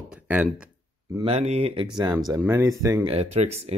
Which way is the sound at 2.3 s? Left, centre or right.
Centre.